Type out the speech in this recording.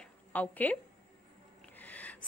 Okay.